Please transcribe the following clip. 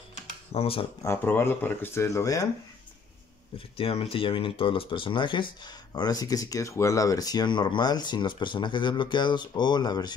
Vamos a probarlo para que ustedes lo vean. Efectivamente ya vienen todos los personajes. Ahora sí que si quieres jugar la versión normal sin los personajes desbloqueados o la versión